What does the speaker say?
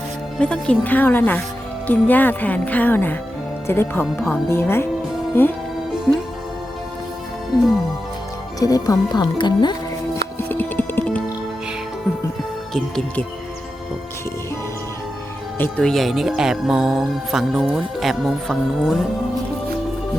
ไม่ต้องกินข้าวแล้วนะ กินหญ้าแทนข้าวนะ จะได้ผอมๆดีไหมเอ๊ะ จะได้ผอมๆกันนะ กินกินกิน โอเค ไอตัวใหญ่นี่ก็แอบมองฝั่งนู้น แอบมองฝั่งนู้น